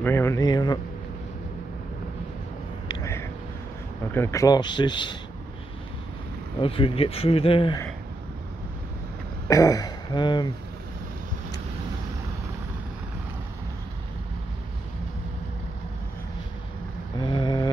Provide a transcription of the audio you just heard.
Round here or not. I'm going to class this. Hope we can get through there.